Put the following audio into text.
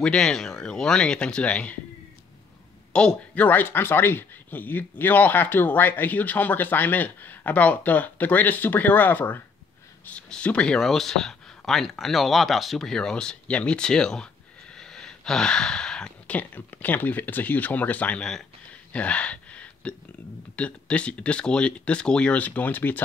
We didn't learn anything today. Oh, you're right. I'm sorry. You all have to write a huge homework assignment about the greatest superhero ever. Superheroes? I know a lot about superheroes. Yeah, me too. I can't believe it's a huge homework assignment. Yeah. This school year is going to be tough.